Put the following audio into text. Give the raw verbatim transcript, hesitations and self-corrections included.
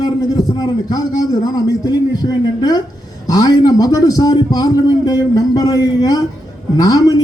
గారిని ఎదిరిస్తున్నారని. కాదు కాదు నాన్న, మీకు తెలియని విషయం ఏంటంటే ఆయన మొదటిసారి పార్లమెంట్ మెంబర్ అయ్యగా నామినీ.